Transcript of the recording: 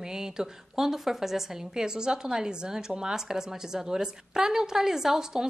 Quando for fazer essa limpeza, usar tonalizante ou máscaras matizadoras para neutralizar os tons.